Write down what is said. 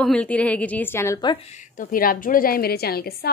मिलती रहेगी जी इस चैनल पर। तो फिर आप जुड़ जाएं मेरे चैनल के साथ।